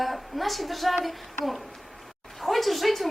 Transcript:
В нашій державі, ну, хочеш жити.